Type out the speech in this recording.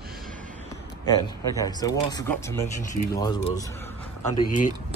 And okay, so what I forgot to mention to you guys was under here.